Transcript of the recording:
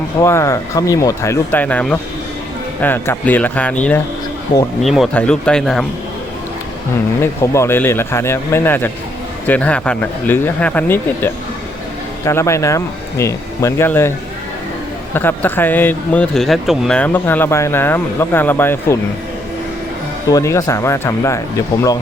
เพราะว่าเขามีโหมดถ่ายรูปใต้น้ำเนาะ กับ rate ราคานี้นะมีโหมดถ่ายรูปใต้น้ำ ไม่ผมบอกเลย rate ราคาเนี้ยไม่น่าจะเกิน 5,000อ่ะหรือ 5,000 นิดๆอ่ะ การระบายน้ำนี่เหมือนกันเลย นะครับ ถ้าใครมือถือแค่จุ่มน้ำต้องการระบายน้ำต้องการระบายฝุ่น ตัวนี้ก็สามารถทำได้ เดี๋ยวผมลอง